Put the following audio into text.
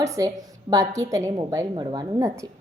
મળશે, બાકી તને મોબાઈલ મળવાનું નથી.